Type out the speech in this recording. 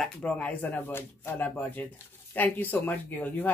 Brown Eyes on a Budget. Thank you so much, girl. You